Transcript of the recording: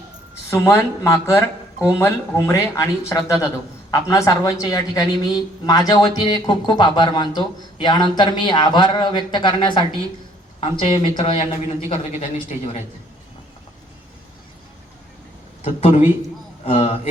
सुमन माकर, कोमल हुमरे आणि श्रद्धा जाधव. आपणा सर्वांचे या ठिकाणी मी माझ्या वतीने खूप खूप आभार मानतो. यानंतर मी आभार व्यक्त करण्यासाठी आमचे मित्र यांना विनंती करतो की त्यांनी स्टेजवर यायचे. तत्पूर्वी.